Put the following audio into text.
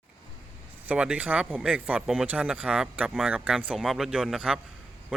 สวัสดีครับ ผมเอกฟอร์ดโปรโมชั่นนะครับ กลับมากับการส่งมอบรถยนต์นะครับ